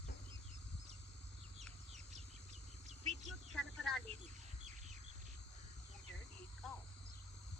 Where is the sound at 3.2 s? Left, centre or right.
Centre.